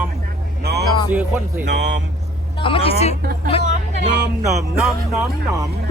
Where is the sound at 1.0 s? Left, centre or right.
Centre.